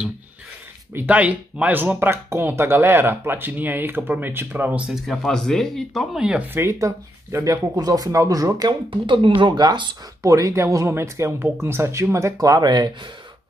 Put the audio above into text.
E tá aí, mais uma pra conta, galera. Platininha aí que eu prometi pra vocês que ia fazer. E toma aí, é feita. Já dei a conclusão final do jogo, que é um puta de um jogaço. Porém, tem alguns momentos que é um pouco cansativo, mas é claro, é.